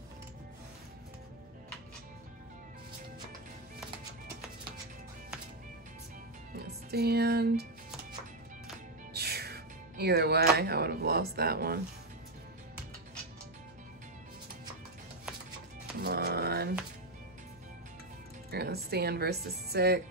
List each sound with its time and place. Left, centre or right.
6.5 s music: right
9.1 s speech: right
16.0 s music: right
18.5 s speech: right